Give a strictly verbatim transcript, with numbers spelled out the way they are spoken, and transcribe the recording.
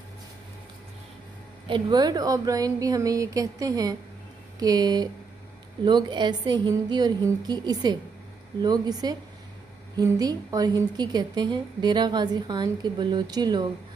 Edward O'Brien भी हमें ये कहते हैं कि लोग ऐसे हिंदी और हिंदकी इसे लोग इसे हिंदी और हिंदकी कहते हैं। डेरा गाज़ी ख़ान के बलोची लोग।